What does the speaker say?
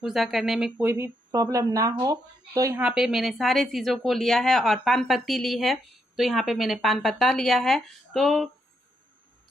पूजा करने में कोई भी प्रॉब्लम ना हो। तो यहाँ पे मैंने सारे चीज़ों को लिया है और पान पत्ती ली है, तो यहाँ पे मैंने पान पत्ता लिया है। तो।